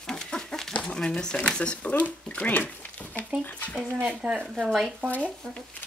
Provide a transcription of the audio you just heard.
What am I missing? Is this blue? Green. I think, isn't it the light white?